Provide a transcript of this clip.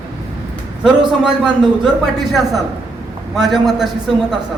सर्व समाज बांधव जर पाठीशी असाल, माझ्या मताशी सहमत असाल.